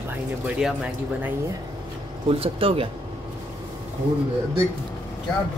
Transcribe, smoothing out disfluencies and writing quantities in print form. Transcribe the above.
भाई ने बढ़िया मैगी बनाई है। खोल सकता हो क्या? खोल ले, देख क्या।